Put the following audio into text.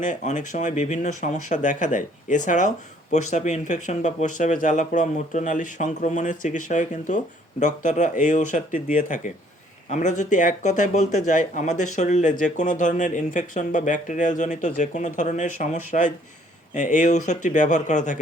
অনেক সময় বিভিন্ন সমস্যা দেখা দেয়। এছাড়াও প্রস্রাবে ইনফেকশন বা প্রস্রাবে জ্বালাপোড়া, মূত্রনালীর সংক্রমণের চিকিৎসায় কিন্তু ডক্টররা এই ঔষধটি দিয়ে থাকে। আমরা যদি এক কথায় বলতে যাই, আমাদের শরীরে যে কোনো ধরনের ইনফেকশন বা ব্যাকটেরিয়াল জনিত যে কোনো ধরনের সমস্যায় এই ঔষধটি ব্যবহার করা থাকে।